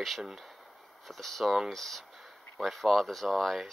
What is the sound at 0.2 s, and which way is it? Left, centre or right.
Speech, centre.